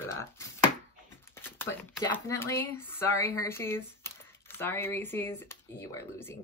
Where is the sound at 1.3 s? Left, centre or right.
Centre.